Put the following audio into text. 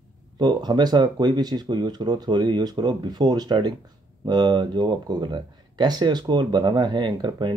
तो हमेशा कोई भी चीज़ को यूज करो, थोड़ी यूज करो बिफोर स्टार्टिंग जो आपको करना है। कैसे इसको बनाना है एंकर पॉइंट।